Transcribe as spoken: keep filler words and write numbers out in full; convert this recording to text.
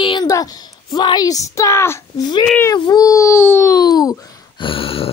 Ainda vai estar vivo!